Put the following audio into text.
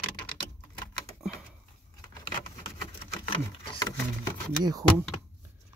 Aquí está el viejo.